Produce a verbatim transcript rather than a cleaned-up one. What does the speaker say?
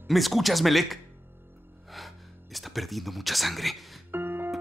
¿Me escuchas, Melek? Está perdiendo mucha sangre.